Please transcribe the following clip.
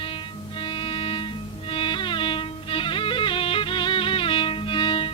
(no speech)